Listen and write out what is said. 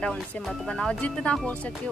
उनसे मत बनाओ, जितना हो सके।